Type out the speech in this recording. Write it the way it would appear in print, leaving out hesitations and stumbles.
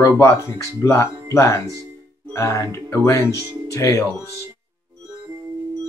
Robotnik's plans and avenge Tails.